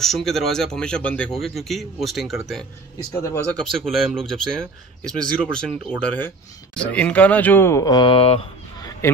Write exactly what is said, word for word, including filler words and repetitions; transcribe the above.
Washroom के दरवाजे आप हमेशा बंद देखोगे क्योंकि वो स्टिंग करते हैं। इसका दरवाज़ा कब से खुला है, हम लोग जब से हैं, इसमें zero percent order है। इनका ना जो आ,